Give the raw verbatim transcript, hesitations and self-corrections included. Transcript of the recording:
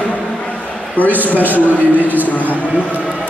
Very special and unique is going to happen.